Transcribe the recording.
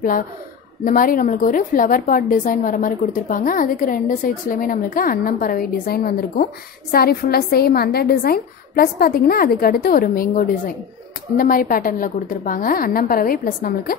இந்த மாதிரி நம்மளுக்கு ஒரு flower pot design வர மாதிரி கொடுத்துருப்பாங்க. அதுக்கு ரெண்டு சைட்ஸ்லையுமே நம்மளுக்கு அன்னம் பறவை டிசைன் வந்திருக்கும். சாரி ஃபுல்லாக சேம் அந்த டிசைன் ப்ளஸ் பார்த்தீங்கன்னா அதுக்கு அடுத்து ஒரு மேங்கோ டிசைன் இந்த மாதிரி பேட்டர்னில் கொடுத்துருப்பாங்க. அன்னம் பறவை ப்ளஸ் நம்மளுக்கு.